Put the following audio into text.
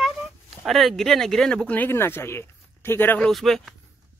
अरे गिरे ना, गिरे ना, बुक नहीं गिरना चाहिए। ठीक है, रख लो उसमें।